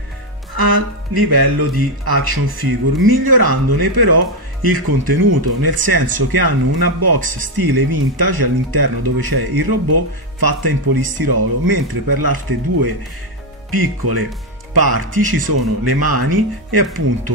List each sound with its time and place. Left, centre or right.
0.6 s speech: right